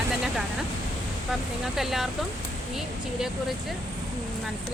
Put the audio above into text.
തന്നെ കാരണം. അപ്പം നിങ്ങൾക്കെല്ലാവർക്കും ഈ ചീരയെക്കുറിച്ച് മനസ്സിലായി.